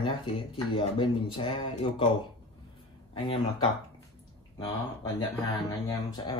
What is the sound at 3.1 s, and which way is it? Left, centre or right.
Speech, centre.